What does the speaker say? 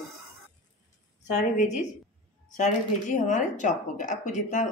सारे वेजी हमारे चॉप हो गए। आपको जितना